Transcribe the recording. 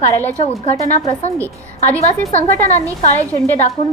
कार्यालयाच्या उद्घाटनाप्रसंगी आदिवासी संघटनांनी काळे झेंडे दाखवून.